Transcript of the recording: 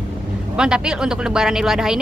Bang, tapi untuk Lebaran Idul Adha ini